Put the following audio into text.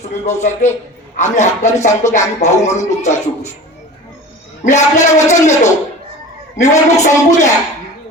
सुनील भाऊ सारखे आम्ही हक्काने सांगतो की आम्ही भाऊ म्हणून तुमचा असू. मी आपल्याला वचन देतो, निवडणूक संपू द्या.